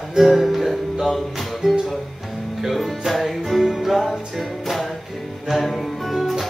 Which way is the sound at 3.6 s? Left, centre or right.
Centre.